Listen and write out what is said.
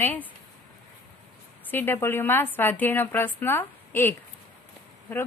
સીડબ્લ્યુમાં સ્વાધ્યાયનો પ્રશ્ન 1, બરોબર.